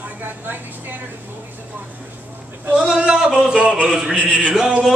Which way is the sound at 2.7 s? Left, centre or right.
Centre.